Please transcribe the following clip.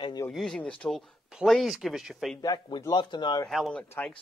and you're using this tool, please give us your feedback. We'd love to know how long it takes.